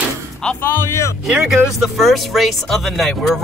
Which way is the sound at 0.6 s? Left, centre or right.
Left.